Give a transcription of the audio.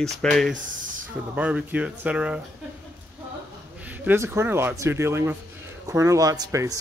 Space for the barbecue, etc. It is a corner lot, so you're dealing with corner lot space.